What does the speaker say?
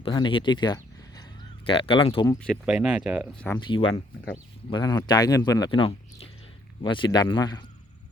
บ่ทันได้เฮ็ดจักเทื่อ กะกำลังถมเสร็จไปน่าจะ3-4 วันนะครับบ่ทันจ่ายเงินเพิ่นล่ะพี่น้อง ว่าสิดันมา